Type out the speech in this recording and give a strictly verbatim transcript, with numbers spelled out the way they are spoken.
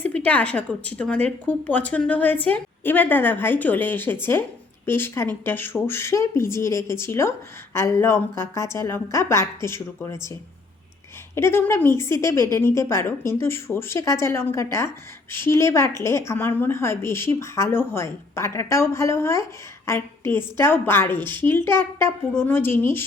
রেসিপিটা আশা করছি তোমাদের খুব পছন্দ হয়েছে। এবার দাদা ভাই চলে এসেছে, বেশ খানিকটা সর্ষে ভিজিয়ে রেখেছিল আর লঙ্কা, কাঁচা লঙ্কা বাটতে শুরু করেছে। এটা তোমরা মিক্সিতে বেটে নিতে পারো, কিন্তু সর্ষে কাঁচা লঙ্কাটা শিলে বাটলে আমার মনে হয় বেশি ভালো হয়, বাটাটাও ভালো হয় আর টেস্টটাও বাড়ে। শিলটা একটা পুরনো জিনিস।